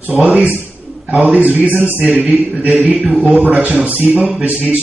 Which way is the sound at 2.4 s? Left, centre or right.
Right.